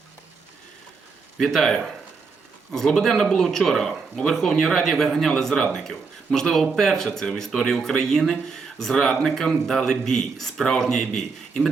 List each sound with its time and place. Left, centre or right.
1.4 s speech: centre